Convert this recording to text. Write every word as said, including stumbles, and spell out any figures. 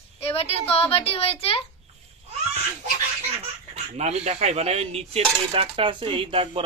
এবাটির ক বাটি হয়েছে? না, আমি দেখাই, মানে ওই নিচের এই দাগটা আছে, এই দাগ।